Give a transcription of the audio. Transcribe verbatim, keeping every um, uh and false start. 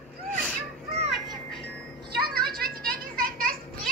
Будем, будем. Я научу тебя вязать носки.